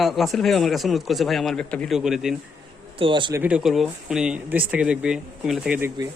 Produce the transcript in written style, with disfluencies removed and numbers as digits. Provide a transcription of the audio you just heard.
রাসেল ভাই আমার কাছে অনুরোধ করছে, ভাই আমার একটা ভিডিও করে দিন। তো আসলে ভিডিও করব, উনি দেশ থেকে দেখবে, কুমিল্লা থেকে দেখবে।